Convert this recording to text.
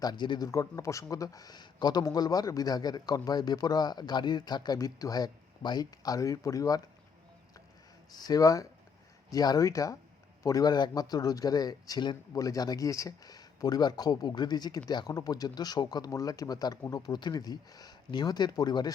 তার জেরে দুর্ঘটনা প্রসঙ্গত, গত মঙ্গলবার বিধায়কের কনভয়ে বেপরোয়া গাড়ির ধাক্কায় মৃত্যু হয় এক বাইক আরোহীর পরিবার সেবা যে আরোহীটা পরিবারের একমাত্র রোজগারে ছিলেন বলে জানা গিয়েছে। পরিবার ক্ষোভ উগরে দিয়েছে, কিন্তু এখনও পর্যন্ত শওকত মোল্লা কিংবা তার কোনো প্রতিনিধি নিহতের পরিবারের।